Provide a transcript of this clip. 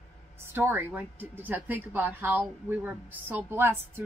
Story to think about how we were so blessed through.